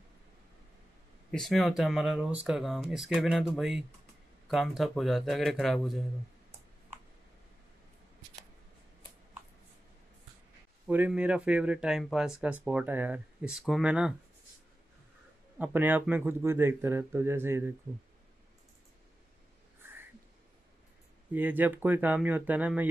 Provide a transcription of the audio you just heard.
इसमें होता है हमारा रोज़ का काम, इसके बिना तो भाई काम ठप हो जाता है अगर ये ख़राब हो जाए तो। और ये मेरा favourite time pass का स्पॉट है यार, इसको मैं ना अपने आप में खुद को ही देखता रहता हूँ। जैसे ये देखो, ये जब कोई काम नहीं होता ना, मैं।